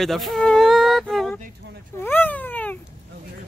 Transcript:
The.